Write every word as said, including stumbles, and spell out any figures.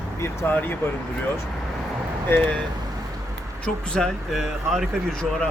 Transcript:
Bir tarihi barındırıyor. E, çok güzel, e, harika bir coğrafya.